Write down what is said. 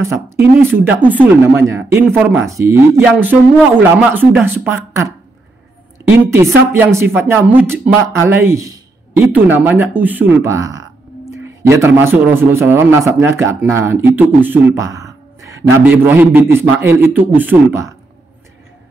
Nasab. Ini sudah usul namanya. Informasi yang semua ulama sudah sepakat. Intisab yang sifatnya mujma' alaih. Itu namanya usul, Pak. Ya termasuk Rasulullah SAW nasabnya ke Adnan. Itu usul, Pak. Nabi Ibrahim bin Ismail itu usul, Pak.